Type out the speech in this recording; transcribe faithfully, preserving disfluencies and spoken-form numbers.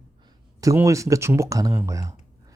등호가 있으니까 중복 가능한 거야.